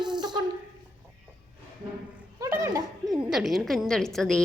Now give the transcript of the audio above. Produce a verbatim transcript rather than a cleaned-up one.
എന്തടി നിനക്ക് എന്തടിച്ചത്?